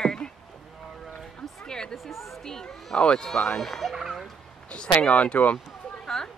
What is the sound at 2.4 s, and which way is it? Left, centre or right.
Speech, centre.